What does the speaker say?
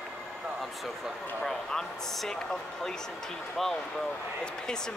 I'm so fucking tired. Bro, I'm sick of placing T12, bro. It's pissing